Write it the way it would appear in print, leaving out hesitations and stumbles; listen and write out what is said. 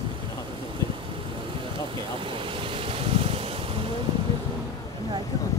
Okay, I'll pull it. Yeah, I took a